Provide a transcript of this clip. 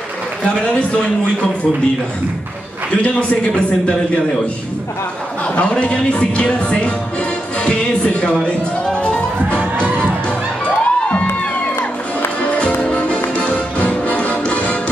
La verdad estoy muy confundida. Yo ya no sé qué presentar el día de hoy. Ahora ya ni siquiera sé qué es el cabaret.